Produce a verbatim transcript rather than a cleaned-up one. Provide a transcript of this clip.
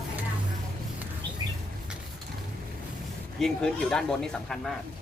ยิ่งพื้นผิวด้านบนนี่สำคัญมาก